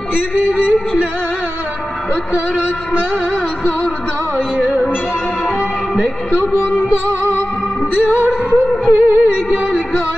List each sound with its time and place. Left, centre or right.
6.3 s music: right
8.2 s music: left
8.9 s music: right